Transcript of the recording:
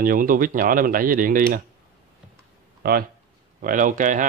Mình dùng tua vít nhỏ để mình đẩy dây điện đi nè. Rồi, vậy là ok ha.